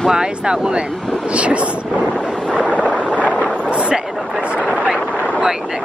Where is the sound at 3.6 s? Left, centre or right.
Right.